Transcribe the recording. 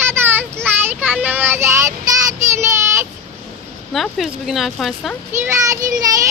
Arkadaşlar, kanalıma hoş geldiniz. Ne yapıyoruz bugün Alparslan? Güvercinleri.